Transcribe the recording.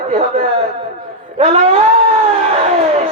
হবে। এলো।